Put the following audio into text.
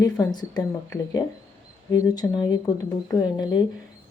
Relief ಅನಿಸುತ್ತೆ ಮಕ್ಕಳಿಗೆ. ಇದು ಚೆನ್ನಾಗಿ ಕುದ್ಬಿಟ್ಟು ಎಣ್ಣೆಲಿ.